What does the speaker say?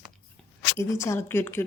ఇది చాలా cute cute.